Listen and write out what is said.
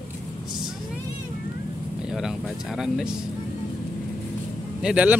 Banyak orang pacaran, guys. Ini dalam.